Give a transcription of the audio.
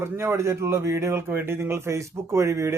കുറഞ്ഞ ബഡ്ജറ്റിലുള്ള വീടുകൾക്ക് വേണ്ടി നിങ്ങൾ ഫേസ്ബുക്ക് വഴി വീഡിയോ.